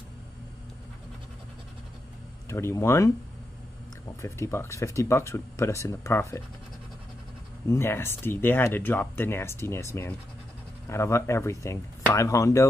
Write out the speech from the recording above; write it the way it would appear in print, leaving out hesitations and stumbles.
31. Come on, 50 bucks. 50 bucks would put us in the profit. Nasty. They had to drop the nastiness, man. Out of everything. 5 Hondo.